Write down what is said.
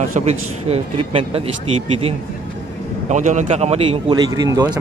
Sa bridge treatment plant, STP din. Kung di ako nagkakamali, yung kulay green doon sa